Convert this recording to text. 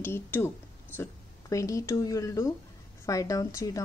22. So 22 you'll do 5 down, 3 down.